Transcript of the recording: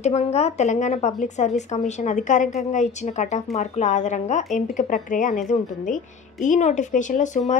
అంతిమంగా Telangana public service commission అధికారికంగా ఇచ్చిన కట్ ఆఫ్ మార్కుల ఆధారంగా ఎంపిక ప్రక్రియ అనేది ఉంటుంది. ఈ నోటిఫికేషన్లో సుమారు